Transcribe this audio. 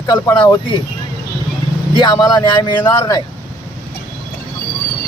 कल्पना होती की आम्हाला न्याय मिळणार नाही.